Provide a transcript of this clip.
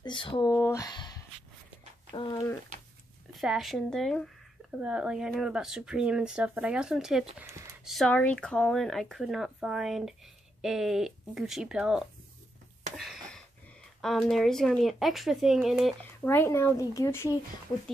This whole fashion thing about, like, I knew about Supreme and stuff, but I got some tips. Sorry, Colin, I could not find a Gucci pelt. There is going to be an extra thing in it. Right now, the Gucci with the